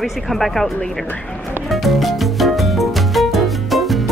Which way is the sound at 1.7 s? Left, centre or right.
Centre.